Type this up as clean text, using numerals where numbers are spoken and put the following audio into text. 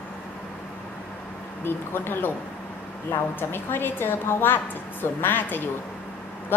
ดินโคลนถล่ม เราจะไม่ค่อยได้เจอเพราะว่าส่วนมากจะอยู่